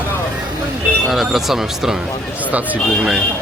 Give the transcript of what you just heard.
Ale wracamy w stronę stacji głównej.